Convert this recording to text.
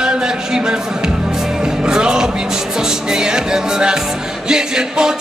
Zimem robić coś nie jeden raz. Jedzie.